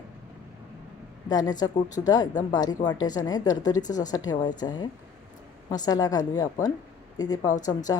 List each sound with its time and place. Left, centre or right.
1.3 s speech: centre